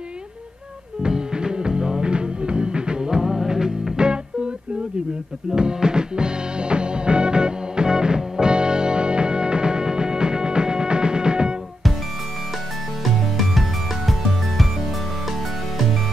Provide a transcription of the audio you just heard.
Little dolly with the beautiful eyes, Flatfoot Floogie with the fly, fly.